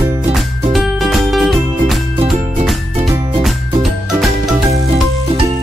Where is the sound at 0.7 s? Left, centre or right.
Centre.